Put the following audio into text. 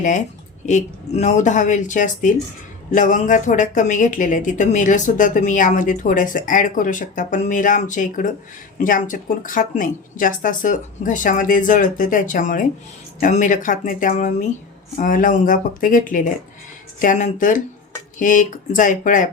आहेत. एक 9-10 वेलची असतील. लवंगा थोड्या कमी घेतलेल्या आहेत. तिथं मिरंसुद्धा तुम्ही यामध्ये थोडंसं ॲड करू शकता, पण मिरं आमच्या इकडं म्हणजे आमच्यात कोण खात नाही जास्त, असं घशामध्ये जळतं त्याच्यामुळे मिरं खात नाही, त्यामुळे मी लवंगा फक्त घेतलेल्या आहेत. त्यानंतर हे एक जायफळ आहे.